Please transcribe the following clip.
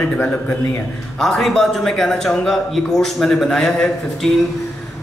Develop करनी है। आखिरी बात जो मैं कहना चाहूँगा, ये कोर्स मैंने बनाया है 15।